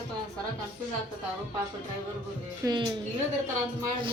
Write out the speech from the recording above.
ಒಂದ್ಸಲ ಕನ್ಫ್ಯೂಸ್ ಆಗ್ತದ ಅವರು ಪಾಪ ಡ್ರೈವರ್ಗಳು. ಇಳಿದಿರ್ತಾರ ಅಂತ ಮಾಡಿ.